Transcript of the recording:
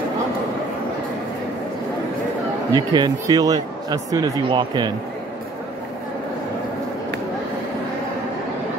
You can feel it as soon as you walk in.